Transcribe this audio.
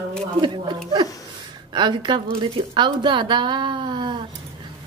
अभी क्या बोल रही थी? आओ दादा।